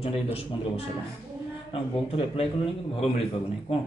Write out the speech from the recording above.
ଏଇ 10-15 ବର୍ଷ ହେଲା ତାଙ୍କୁ ବହୁତ ଥର ଆପ୍ଲାଏ କଲେଣି, କିନ୍ତୁ ଘର ମିଳିପାରୁନାହିଁ। କ'ଣ?